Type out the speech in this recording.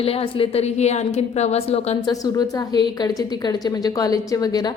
असले तरीही आणखीन प्रवास लोकांचा सुरूच आहे, इकडचे तिकडचे म्हणजे कॉलेजचे वगैरे.